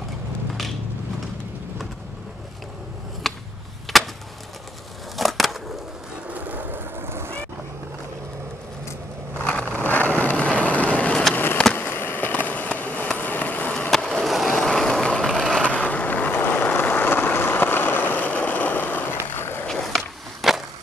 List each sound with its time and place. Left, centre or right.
3.3 s a sound: centre
5.1 s a sound: centre
6.2 s vehicle: right
9.4 s vehicle: centre
11.7 s a sound: left
13.8 s skateboard: centre
15.2 s vehicle: centre
15.6 s vehicle: centre
19.3 s skateboard: left
19.6 s skateboard: centre